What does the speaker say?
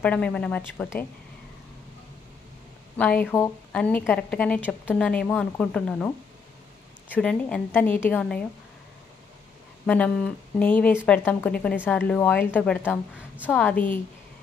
చెప్పడం ఏమైనా మర్చిపోతే I hope అన్నీ కరెక్ట్గానే చెప్తున్నానేమో అనుకుంటున్నాను. చూడండి ఎంత నీట్గా ఉన్నాయో. మనం నెయ్యి వేసి పెడతాం, కొన్ని కొన్నిసార్లు ఆయిల్తో పెడతాం. సో అవి.